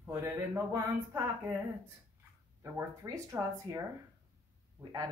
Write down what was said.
Put it in the ones pocket. There were 3 straws here. We added